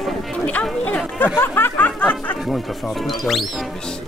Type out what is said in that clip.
Ah oui. Non, il t'a fait un truc là.